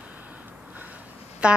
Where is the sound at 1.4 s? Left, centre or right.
Centre.